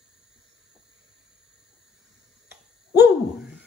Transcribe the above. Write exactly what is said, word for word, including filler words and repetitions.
Woo!